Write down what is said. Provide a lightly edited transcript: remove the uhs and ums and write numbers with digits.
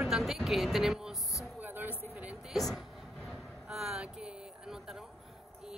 Importante que tenemos jugadores diferentes que anotaron.